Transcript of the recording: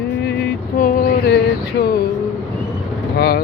করেছো।